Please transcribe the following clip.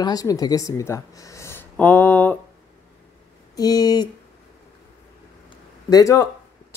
하시면 되겠습니다. 이 내전.